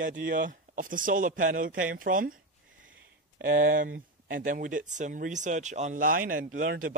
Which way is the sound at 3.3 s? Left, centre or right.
Right.